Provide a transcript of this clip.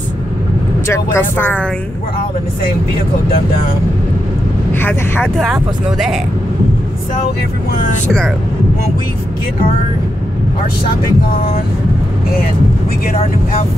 Jerk sign. We're all in the same vehicle, dum dum. How do I supposed to know that? So everyone, shut up. When we get our shopping gone and we get our new outfit.